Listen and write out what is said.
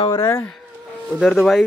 हो रहा है उधर तो भाई।